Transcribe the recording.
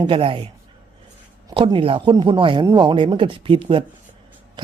ก็ได้ คนนี่ล่ะ คนผู้น้อยมันเว้าจั่งใดมันก็สิผิดเบิด